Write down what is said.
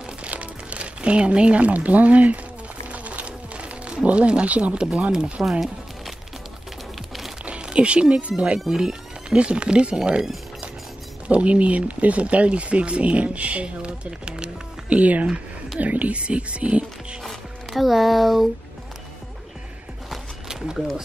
Damn, they ain't got no blonde. Well, it ain't like she gonna put the blonde in the front. If she mixed black with it, this will work. But we need this a 36 inch. Say hello to the camera. Yeah, 36 inch. Hello. Girl.